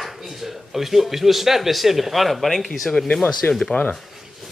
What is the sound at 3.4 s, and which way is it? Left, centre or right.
Speech, left.